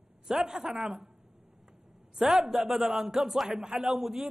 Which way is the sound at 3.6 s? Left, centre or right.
Right.